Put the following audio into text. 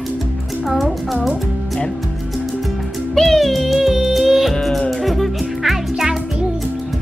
O O N B. Good. I'm shouting.